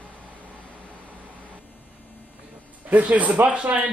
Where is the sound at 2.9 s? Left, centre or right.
Right.